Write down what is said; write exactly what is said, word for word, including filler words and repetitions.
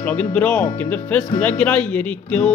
Lag en brakende fest, men jeg greier ikke å.